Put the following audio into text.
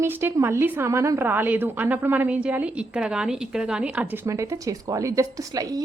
Mistake మళ్ళీ సమానం రాలేదు అన్నప్పుడు మనం ఏం చేయాలి, ఇక్కడ కానీ ఇక్కడ కానీ అడ్జస్ట్మెంట్ అయితే చేసుకోవాలి. జస్ట్.